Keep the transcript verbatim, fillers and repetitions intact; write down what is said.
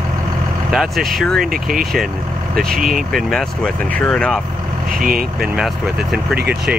That's a sure indication that she ain't been messed with, and sure enough, she ain't been messed with. It's in pretty good shape.